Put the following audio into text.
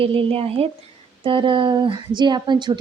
केलेले आहेत. तर जे आपण छोटे.